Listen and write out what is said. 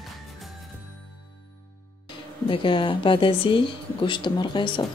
دیگه بعد از این گوشت مرغ اضافه.